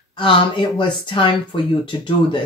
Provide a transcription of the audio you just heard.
It was time for you to do this.